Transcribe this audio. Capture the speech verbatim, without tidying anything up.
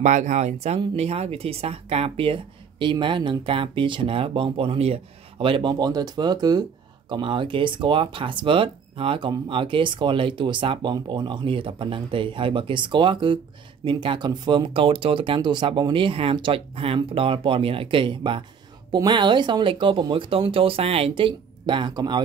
បើកហើយអញ្ចឹងនេះហើយវិធីសាស្ត្រការពារ email និងការពារ channel បងប្អូនគ្នា។អ្វីដែលបងប្អូនត្រូវធ្វើគឺកុំឲ្យគេស្គាល់ password ហើយកុំឲ្យគេស្គាល់លេខទូរស័ព្ទបងប្អូនអស់គ្នាតែប៉ុណ្ណឹងទេ។ហើយបើគេស្គាល់គឺមានការ confirm code ចូលទៅកាន់ទូរស័ព្ទបងប្អូននេះហាមចុចហាមផ្ដល់ព័ត៌មានឲ្យគេបាទពួកម៉ាអើយសូមលេខកូដប្រាំមួយខ្ទង់ចូលសារឯបន្តិចបាទកុំឲ្យ។